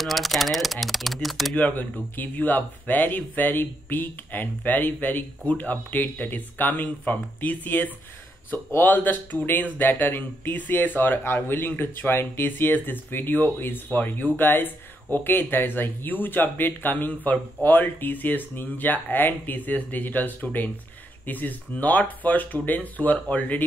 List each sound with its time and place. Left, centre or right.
0.0 s speech: centre
1.5 s speech: left